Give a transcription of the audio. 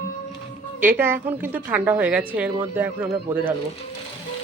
এটা এখন কিন্তু ঠান্ডা হয়ে গেছে, এর মধ্যে এখন আমরা বোঁদে ঢালবো।